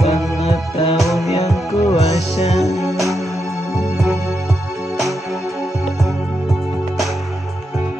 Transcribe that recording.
Pengetahuan yang kuasa.